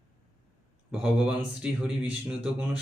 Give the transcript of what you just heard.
ভগবান শ্রীহরি বিষ্ণু তো কোনো